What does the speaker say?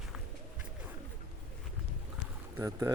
Tata.